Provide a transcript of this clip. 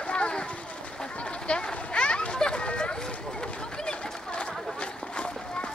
こっち来て。